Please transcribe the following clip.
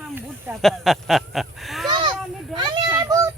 ভুট্টা পাই। আমি।